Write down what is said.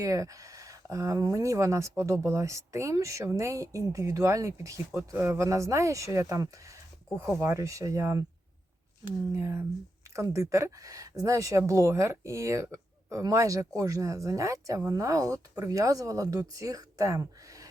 Мені вона сподобалась тим, що в неї індивідуальний підхід. От вона знає, що я там куховарю, що я кондитер, знає, що я блогер, і майже кожне заняття вона от прив'язувала до цих тем.